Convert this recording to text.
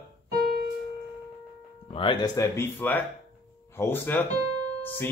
All right, that's that B flat, whole step, C.